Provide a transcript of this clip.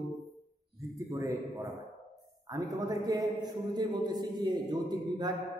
ভিত্তি করে করা হয়। আমি তোমাদেরকে শুরুতেই বলতেছি যে যৌক্তিক বিভাগ।